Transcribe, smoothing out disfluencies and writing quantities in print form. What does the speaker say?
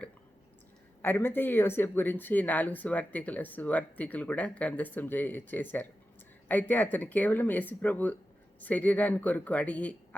అరిమతయియ యోసేపు గురించి 4 సువార్తికులు కూడా గ్రంథస్థం చేశారు. అయితే అతను కేవలం యేసుప్రభు శరీరాన్ని కొరకు అడిగి